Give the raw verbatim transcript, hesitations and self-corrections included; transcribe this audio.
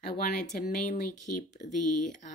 I wanted to mainly keep the uh,